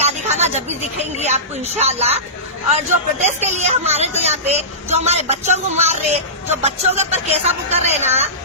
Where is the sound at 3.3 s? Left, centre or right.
Centre.